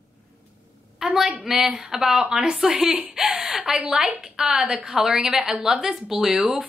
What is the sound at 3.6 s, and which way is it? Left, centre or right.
A woman's voice, centre.